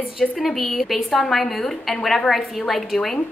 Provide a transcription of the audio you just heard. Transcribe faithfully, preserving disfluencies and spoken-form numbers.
It's just gonna be based on my mood and whatever I feel like doing.